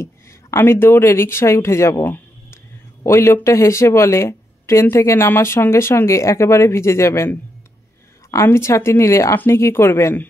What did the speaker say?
আমি দৌড়ে রিকশায় উঠে যাব। ওই লোকটা হেসে বলে, ট্রেন থেকে নামার সঙ্গে সঙ্গে একেবারে ভিজে যাবেন। আমি ছাতি নিলে আপনি কি করবেন?